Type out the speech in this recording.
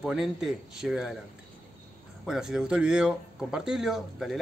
Ponente lleve adelante. Bueno, si te gustó el video, compartilo, dale.